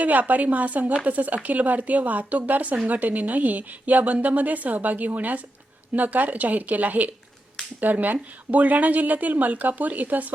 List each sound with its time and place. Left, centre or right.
0.0 s a woman's voice: right